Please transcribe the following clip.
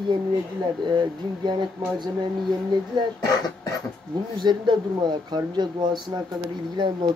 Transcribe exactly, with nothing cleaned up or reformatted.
Yenilediler. E, din diyanet malzemelerini yenilediler. Bunun üzerinde durmalar. Karınca duasına kadar ilgili.